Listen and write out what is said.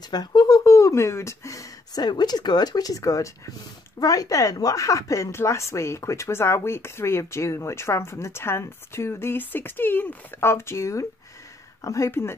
Of a woo-hoo-hoo mood. So, which is good, which is good. Right then, what happened last week, which was our week 3 of June, which ran from the 10th to the 16th of June. I'm hoping that